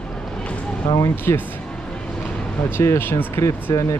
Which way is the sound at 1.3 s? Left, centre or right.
Left.